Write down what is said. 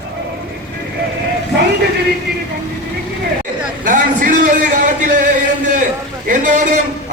நான் சிறுவயது காலத்திலே இருந்து என்னோடும்.